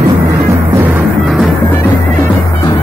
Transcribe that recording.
(no speech)